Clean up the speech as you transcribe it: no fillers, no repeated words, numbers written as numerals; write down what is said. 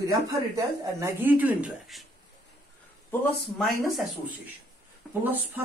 Refer it as a negative interaction, plus minus association, plus for.